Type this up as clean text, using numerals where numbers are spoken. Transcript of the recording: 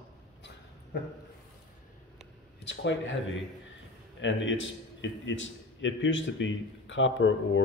It's quite heavy, and it appears to be copper or